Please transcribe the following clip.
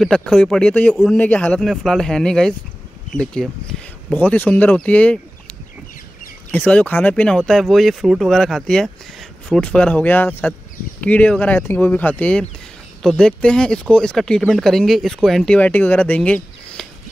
टक्कर हुई पड़ी है, तो ये उड़ने की हालत में फ़िलहाल है नहीं गाइस। देखिए बहुत ही सुंदर होती है। इसका जो खाना पीना होता है वो ये फ्रूट वगैरह खाती है, फ्रूट्स वगैरह हो गया, शायद कीड़े वगैरह I think वो भी खाती है। तो देखते हैं इसको, इसका ट्रीटमेंट करेंगे, इसको एंटीबायोटिक वगैरह देंगे।